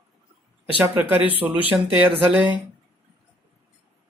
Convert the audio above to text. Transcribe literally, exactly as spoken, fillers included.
अशा प्रकारे सोल्युशन तयार झाले.